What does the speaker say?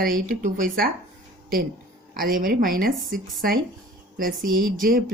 Are 8, 2 5 are 10. அதே மாதிரி minus 6i plus 8j.